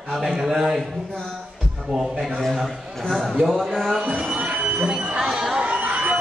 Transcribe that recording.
เอาแบ่งกันเลย ขอบคุณครับ ครับผมแบ่งกันเลยครับ โยนนะครับ ไม่ใช่แล้ว